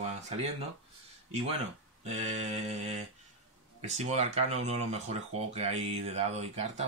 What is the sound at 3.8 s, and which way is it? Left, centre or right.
Speech, centre.